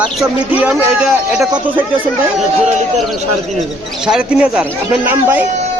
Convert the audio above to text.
আচ্ছা, মিডিয়াম। এটা কত চাইতেছেন ভাই? জোড়া নিতে পারবেন 3500। 3500। আপনার নাম ভাই?